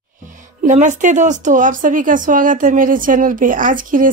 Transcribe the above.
नमस्ते दोस्तों, आप सभी का स्वागत है मेरे चैनल पे। आज की।